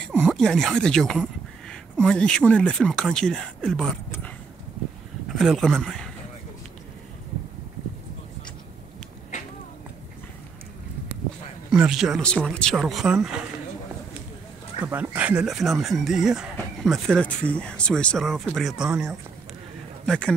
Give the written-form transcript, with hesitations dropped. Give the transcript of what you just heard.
يعني هذا جوهم، ما يعيشون إلا في المكان البارد على القمم. نرجع لصورة شاروخان. طبعا أحلى الأفلام الهندية مثلت في سويسرا وفي بريطانيا، لكن.